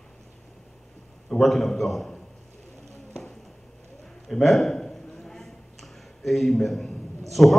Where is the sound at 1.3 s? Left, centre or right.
Centre.